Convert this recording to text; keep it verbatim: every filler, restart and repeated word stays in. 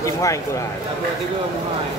Muhai kurang. Dua tiga muhai.